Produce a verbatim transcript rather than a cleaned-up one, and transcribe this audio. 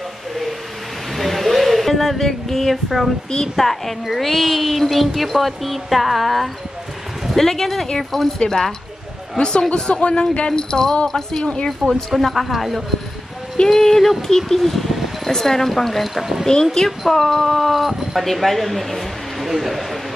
Another gift from Tita and Rain. Thank you po, Tita. Lalagyan na ng earphones, di ba? Gustong gusto ko ng ganito kasi yung earphones ko nakahalo. Yay, Hello Kitty! Tapos meron pang ganito. Thank you po! O, diba? Lumiit.